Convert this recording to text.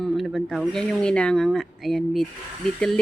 Ano bang tawag yan? Yung nginanganga. Ayan, betel.